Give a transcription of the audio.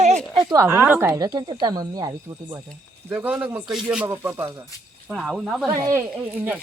એ તું આવડો મોટો કાયડો છે ને તો તાર મમ્મી આવી ચોટી બોધે. દેખાવ ને, કહી દે મારા પપ્પા પાછા. પણ આવું ના બને. પણ એ.